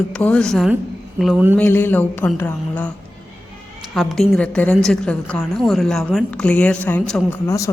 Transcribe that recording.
Person உங்களை உண்மையிலேயே love பண்ணுறாங்களா அப்படிங்கிற தெரிஞ்சுக்கிறதுக்கான ஒரு 11 கிளியர் சைன்ஸ் உங்களுக்கு நான்.